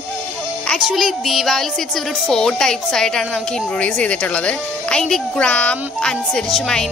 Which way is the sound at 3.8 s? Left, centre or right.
Left.